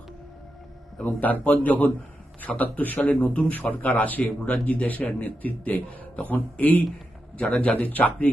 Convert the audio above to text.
এবং তারপর যখন 77 সালে নতুন সরকার আসে মোরারজি দেশাইয়ের নেতৃত্বে, তখন এই যাদের চাকরি